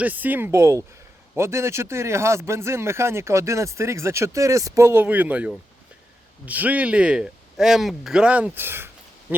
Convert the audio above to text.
Symbol 1,4 газ, бензин, механіка, 11 рік за 4,5. Geely Emgrand. Ні,